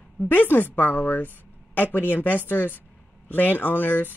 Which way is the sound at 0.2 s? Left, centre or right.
Left.